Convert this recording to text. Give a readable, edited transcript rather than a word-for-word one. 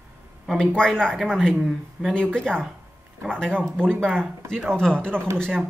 Và mình quay lại cái màn hình menu, kích vào, các bạn thấy không, 403 read author, tức là không được xem.